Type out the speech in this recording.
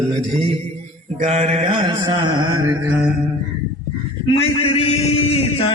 मध्ये गारव्यासारखा मैत्रीचा.